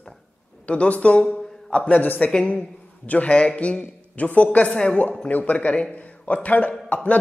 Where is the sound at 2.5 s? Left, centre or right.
Left.